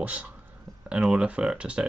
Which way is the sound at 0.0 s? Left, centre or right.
Centre.